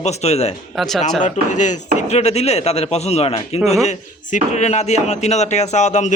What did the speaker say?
অভ্যস্ত হয়ে যায়। আচ্ছা। আমরা একটু ওই যে চিপ রেটে দিলে তাদের পছন্দ হয় না, কিন্তু ওই যে চিপ রেটে না দিয়ে আমরা 3000 টাকা চাওয়া দাম।